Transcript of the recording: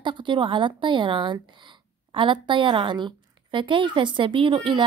تقدر على الطيران، فكيف السبيل إلى